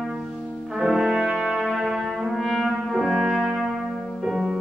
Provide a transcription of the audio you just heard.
(no speech)